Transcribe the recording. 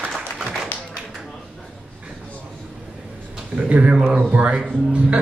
Give him a little break.